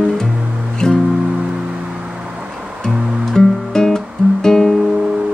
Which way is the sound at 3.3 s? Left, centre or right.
Centre.